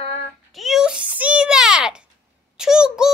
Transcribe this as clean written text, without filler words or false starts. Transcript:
Do you see that? Two